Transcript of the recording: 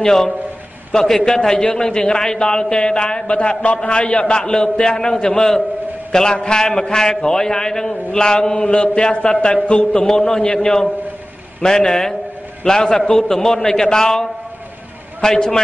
ញោម ក៏គេគិតថាយើងនឹងចង្រៃដល់គេដែរ។ បើថាដុតហើយយកដាក់លើផ្ទះហ្នឹង ចាំមើលកន្លះខែមួយខែក្រោយហើយហ្នឹង ឡើងលើផ្ទះសិតតែគូតមុននោះញាតិញោម មែនទេ? ឡើងសគូតមុននៃកដោហើយឆ្មា។